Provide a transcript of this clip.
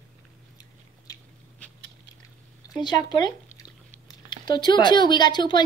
And chocolate pudding. So 2-2, we got 2 points.